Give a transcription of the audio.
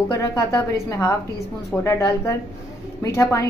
कर रखा था। फिर इसमें half teaspoon soda डालकर मीठा पानी।